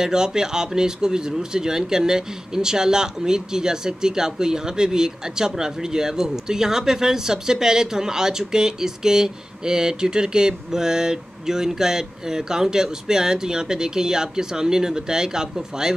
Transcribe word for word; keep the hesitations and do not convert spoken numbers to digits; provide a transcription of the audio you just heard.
Drop है, आपने इसको भी ज़रूर से ज्वाइन करना है। इंशाल्लाह उम्मीद की जा सकती है कि आपको यहाँ पे भी एक अच्छा प्रॉफिट जो है वो हो। तो यहाँ पे फ्रेंड्स सबसे पहले तो हम आ चुके हैं इसके ट्विटर के जो इनका अकाउंट है उस पर आए हैं। तो यहाँ पे देखें, ये आपके सामने उन्होंने बताया कि आपको फाइव।